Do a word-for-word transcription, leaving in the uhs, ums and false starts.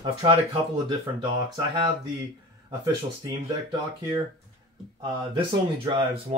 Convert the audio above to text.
I've tried a couple of different docks. I have the official Steam Deck dock here. Uh, this only drives one.